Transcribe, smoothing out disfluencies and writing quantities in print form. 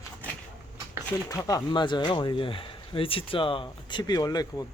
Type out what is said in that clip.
센터가 안 맞아요. 이게 H자 TV 원래 그거.